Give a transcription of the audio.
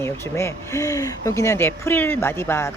요즘에. 여기는 네, 프릴 마디바.